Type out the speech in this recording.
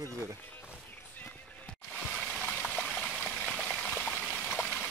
Üzere.